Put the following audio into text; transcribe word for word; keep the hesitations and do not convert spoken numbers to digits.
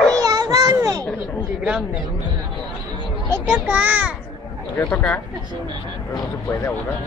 Qué grande. Toca. ¿Qué toca? Pero no se puede ahora.